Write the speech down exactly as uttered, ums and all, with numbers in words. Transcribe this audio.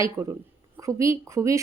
করুন, খুবই খুবই।